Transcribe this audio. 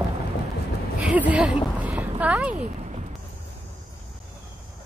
Hi.